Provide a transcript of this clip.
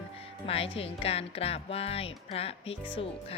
หมายถึงการกราบไหว้พระภิกษุค่ะ